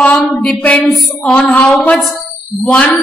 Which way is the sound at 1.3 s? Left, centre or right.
Centre.